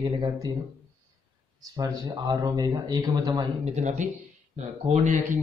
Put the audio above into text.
කියලා එකක් තියෙනවා. ස්පර්ශ R ඔමේගා. ඒකම තමයි මෙතන අපි කෝණයකින්.